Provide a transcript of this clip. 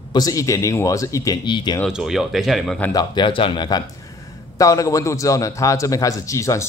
不是1.05，而是1.1、1.2左右。等一下你们看到，等一下叫你们来看，到那个温度之后呢，它这边开始计算。